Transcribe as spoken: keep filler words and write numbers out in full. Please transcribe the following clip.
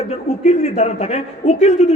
একজন উকিল নির্ধারণ থাকে, উকিল যদি।